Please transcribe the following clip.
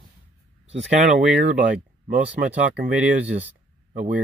So it's kind of weird, like most of my talking videos, just a weird.